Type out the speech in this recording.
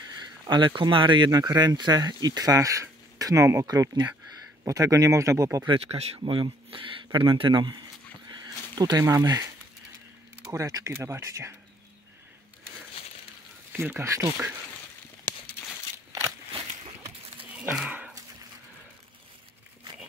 Ale komary jednak ręce i twarz tną okrutnie, bo tego nie można było popryskać moją permentyną. Tutaj mamy kureczki, zobaczcie. Kilka sztuk.